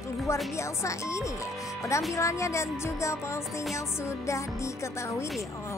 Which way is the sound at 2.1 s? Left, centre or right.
Left.